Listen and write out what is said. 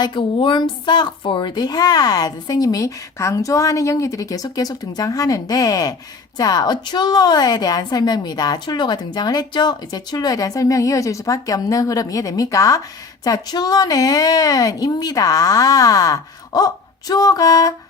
Like a warm sock for the head. 선생님이 강조하는 영역들이 계속 계속 등장하는데, 자, churro에 대한 설명입니다. Churro가 등장을 했죠? 이제 churro에 대한 설명이 이어질 수밖에 없는 흐름 이해됩니까? 자, churro는 입니다. 주어가